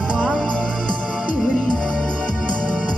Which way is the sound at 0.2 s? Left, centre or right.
Centre.